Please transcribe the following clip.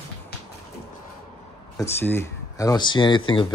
Let's see. I don't see anything available.